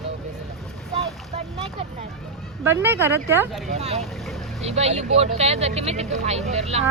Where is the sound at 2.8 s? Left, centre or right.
Centre.